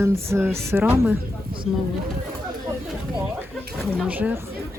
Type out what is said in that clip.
З сирами знову фромажер.